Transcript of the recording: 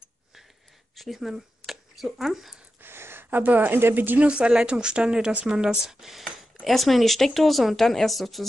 Schließt man so an. Aber in der Bedienungsanleitung stand, dass man das erstmal in die Steckdose und dann erst so zusammen.